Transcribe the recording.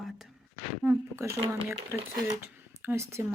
Покажу вам, як працюють ось ці.